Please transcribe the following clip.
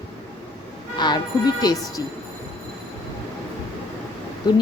আর খুবই টেস্টি। তো।